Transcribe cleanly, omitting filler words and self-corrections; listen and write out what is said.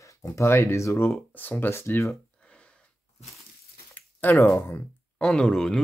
Bon, pareil, les holos sont pas sleeve. Alors, en holo, nous